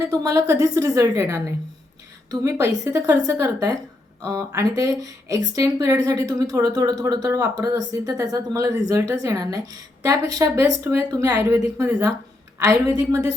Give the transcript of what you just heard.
तुम्हाला कधीच रिझल्ट येणार नाही. तुम्ही पैसे तर खर्च करतायत आणि ते एक्सटेंड पिरियडसाठी तुम्ही थोडं थोडं थोडं थोडं वापरत असतील तर त्याचा तुम्हाला रिझल्टच येणार नाही. त्यापेक्षा बेस्ट वे तुम्ही आयुर्वेदिकमध्ये जा. आयुर्वेदिकमध्ये.